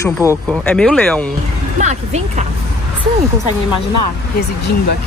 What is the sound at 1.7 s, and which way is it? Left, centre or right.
Speech, right.